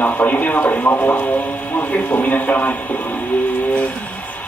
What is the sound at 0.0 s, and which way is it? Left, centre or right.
Speech, left.